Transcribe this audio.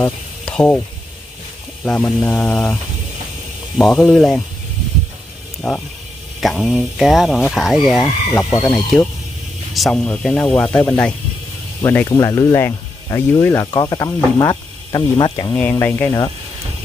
Thô là mình bỏ cái lưới lan đó, cặn cá rồi nó thải ra, lọc qua cái này trước, xong rồi cái nó qua tới bên đây. Bên đây cũng là lưới lan, ở dưới là có cái tấm di mát, tấm di mát chặn ngang đây cái nữa.